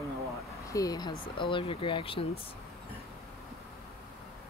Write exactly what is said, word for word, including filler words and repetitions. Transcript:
A lot. He has allergic reactions.